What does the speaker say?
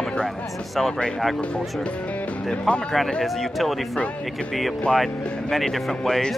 Pomegranates to celebrate agriculture. The pomegranate is a utility fruit. It could be applied in many different ways.